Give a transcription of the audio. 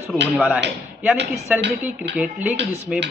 शुरू होने वाला है, यानी कि celebrity cricket league, जिसमें।